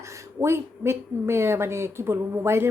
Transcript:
ওই মানে কি বলবো, মোবাইলের।